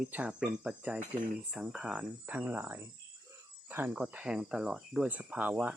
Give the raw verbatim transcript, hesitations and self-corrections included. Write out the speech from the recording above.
วิชชาเป็นปัจจัยจึงมีสังขารทั้งหลาย ท่านก็แทงตลอดด้วยสภาวะ